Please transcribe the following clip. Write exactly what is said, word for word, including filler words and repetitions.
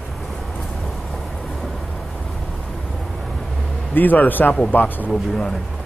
These are the sample boxes we'll be running.